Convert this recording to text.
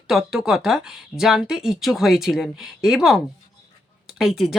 তত্ত্বকথা জানতে ইচ্ছুক হয়েছিলেন এবং এই যে।